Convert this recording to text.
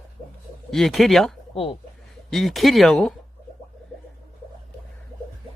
이게 캐리야? 어. 이게 캐리라고?